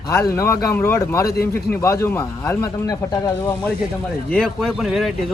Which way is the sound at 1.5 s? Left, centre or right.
Centre.